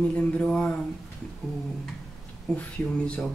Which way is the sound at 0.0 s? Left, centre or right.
Centre.